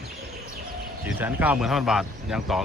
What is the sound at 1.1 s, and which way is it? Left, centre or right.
Speech, centre.